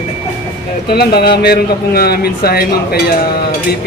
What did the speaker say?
Ito lang, baka meron ka pong mensahe, ma'am, kay VP.